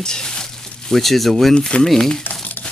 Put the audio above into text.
Which is a win for me.